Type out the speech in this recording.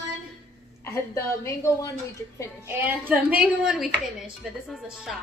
And the mango one we finished. And the mango one we finished, but this was a shot.